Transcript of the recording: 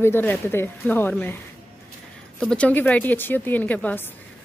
इधर रहते थे लाहौर में, तो बच्चों की वैरायटी अच्छी होती है इनके पास।